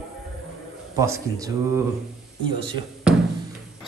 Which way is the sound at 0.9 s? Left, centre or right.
Centre.